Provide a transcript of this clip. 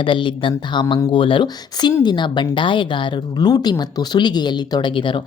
ದಲ್ಲಿದ್ದಂತಹ ಮಂಗೋಲರು ಸಿಂಧಿನ ಬಂಡಾಯಗಾರರು ಲೂಟಿ ಮತ್ತು ಸುಲಿಗೆಯಲ್ಲಿ ತೊಡಗಿದರು.